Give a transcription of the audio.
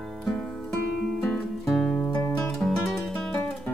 (no speech)